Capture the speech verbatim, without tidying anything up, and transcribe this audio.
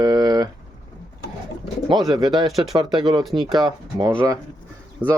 Może wyda jeszcze czwartego lotnika, może.